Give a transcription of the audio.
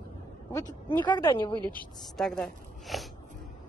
Вы тут никогда не вылечитесь тогда.